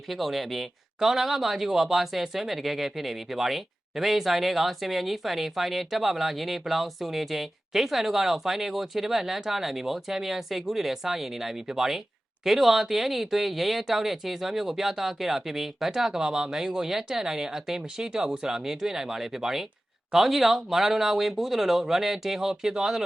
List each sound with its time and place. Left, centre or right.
0.1 s speech: centre